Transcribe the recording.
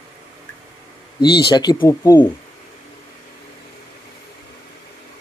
Isso, aqui pupu.